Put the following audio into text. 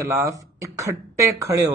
खिलाफ इकट्ठे खड़े हो।